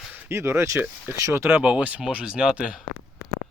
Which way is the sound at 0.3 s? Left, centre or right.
Right.